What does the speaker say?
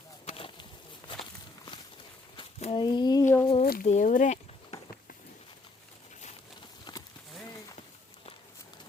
ಅಯ್ಯೋ ದೇವ್ರೆ.